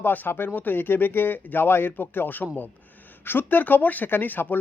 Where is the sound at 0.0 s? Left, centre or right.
Left.